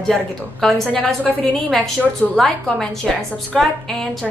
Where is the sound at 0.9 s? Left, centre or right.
Left.